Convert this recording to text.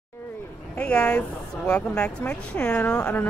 Hey guys, welcome back to my channel. I don't know.